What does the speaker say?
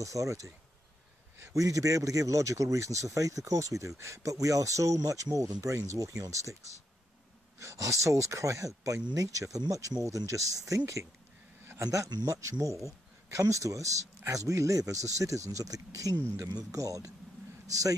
authority. We need to be able to give logical reasons for faith, of course we do, but we are so much more than brains walking on sticks. Our souls cry out by nature for much more than just thinking, and that much more comes to us as we live as the citizens of the kingdom of God.